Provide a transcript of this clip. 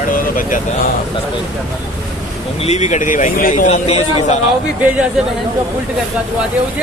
तो बच जाता है। हाँ, उंगली भी कट गई भाई, इतना तेज घिसा। भी भेजा से बहन जो उल्ट कर।